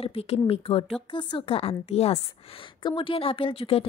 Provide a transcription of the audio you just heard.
Bikin mie godok kesukaan Tias. Kemudian Abel juga.